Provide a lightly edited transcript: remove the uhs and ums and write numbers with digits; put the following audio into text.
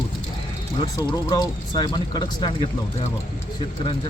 होती. उलट सौरभराव साहेबांनी कडक स्टँड घेतला होता या बाबतीत शेतकऱ्यांच्या.